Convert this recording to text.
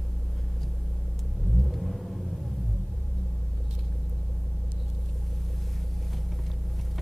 (no speech)